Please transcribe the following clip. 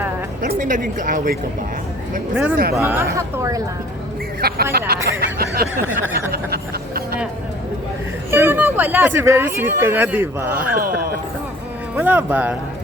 Pero may naging kaaway ka ba? May masasabi Meron ba? Mga hator lang. Wala. Kaya nga wala, di ba? Kasi very sweet ka nga, di ba? Wala ba?